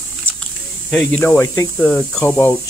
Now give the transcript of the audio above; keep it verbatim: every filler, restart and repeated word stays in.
Hey, you know, I think the cobalt